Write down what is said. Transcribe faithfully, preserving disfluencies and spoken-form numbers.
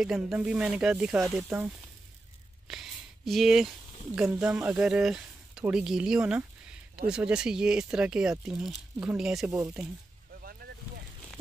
गंदम भी मैंने कहा दिखा देता हूँ। ये गंदम अगर थोड़ी गीली हो ना तो इस वजह से ये इस तरह के आती हैं, घुंडियाँ इसे बोलते हैं।